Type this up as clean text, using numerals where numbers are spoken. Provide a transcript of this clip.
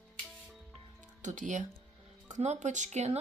Тут є кнопочки. Ну,